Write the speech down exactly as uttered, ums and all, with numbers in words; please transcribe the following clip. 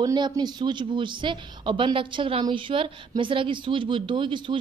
ने अपनी सूझबूझ से और वन रक्षक रामेश्वर मिश्रा की सूझबूझ, दो की सूझ।